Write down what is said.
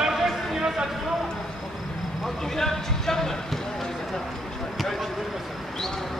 Ya saçmalama. Çıkacak mı?